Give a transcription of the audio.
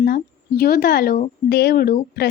యూదాలో దేవుడు.